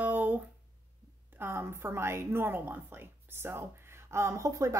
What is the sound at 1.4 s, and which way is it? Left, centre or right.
A woman's voice, right.